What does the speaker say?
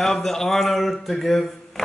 Have the honor to give.